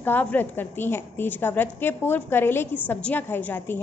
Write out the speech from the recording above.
का व्रत करती हैं। तीज का व्रत के पूर्व करेले की सब्जियां खाई जाती हैं।